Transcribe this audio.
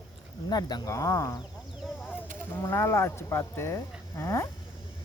என்னடி தங்கம், ரொம்ப நாள் ஆச்சு பார்த்து. ஆ?